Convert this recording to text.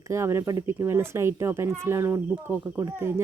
അവനെ പഠിപ്പിക്കും. വല്ല സ്ലേറ്റോ പെൻസിലോ നോട്ട് ബുക്കോ ഒക്കെ കൊടുത്തു കഴിഞ്ഞാൽ.